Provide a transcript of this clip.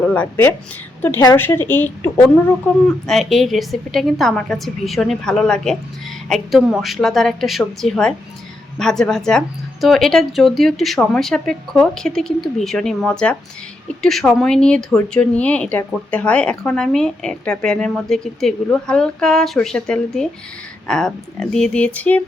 লাগবে। তো ঢেঁড়সের এই একটু অন্যরকম এই রেসিপিটা কিন্তু আমার কাছে ভীষণই ভালো লাগে। একদম মশলাদার একটা সবজি হয়, ভাজা ভাজা। তো এটা যদিও একটু সময় সাপেক্ষ, খেতে কিন্তু ভীষণই মজা। একটু সময় নিয়ে ধৈর্য নিয়ে এটা করতে হয়। এখন আমি একটা প্যানের মধ্যে কিন্তু এগুলো হালকা সরষের তেল দিয়ে দিয়েছি।